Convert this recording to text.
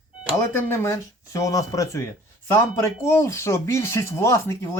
Але тим не менш, все у нас працює. Сам прикол, що більшість власників.